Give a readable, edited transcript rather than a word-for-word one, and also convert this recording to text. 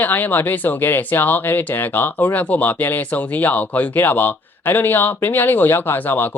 အိုင်ယမှာတွေ့ဆုံခဲ့တဲ့ဆရာဟောင်းအဲရစ်တန်ကအိုးထရက်ဖို့မှာပြန်လည်ဆုံစည်းရအောင်ခေါ်ယူခဲ့တာပါ။အန်တိုနီဟာပရီးမီးယားလိကိုရောက်ခါစမှာ